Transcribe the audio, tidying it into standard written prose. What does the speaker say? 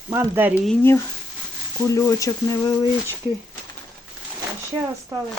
Мандаринів, кульочок невеличкий. А ще осталось.